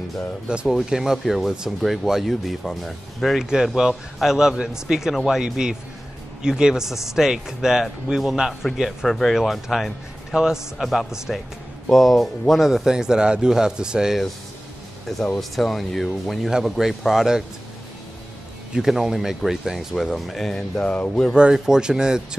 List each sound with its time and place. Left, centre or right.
0.7 s speech: centre
3.4 s a man's voice: centre
15.3 s speech: centre
18.7 s a man's voice: centre
20.7 s speech: centre
21.4 s a man's voice: centre